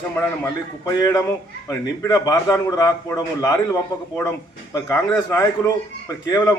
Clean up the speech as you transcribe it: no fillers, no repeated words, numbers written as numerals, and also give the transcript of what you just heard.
పడని మళ్ళీ కుప్ప చేయడము, మరి నింపిన భారతాన్ని కూడా రాకపోవడము, లారీలు పంపకపోవడం, మరి కాంగ్రెస్ నాయకులు మరి కేవలం.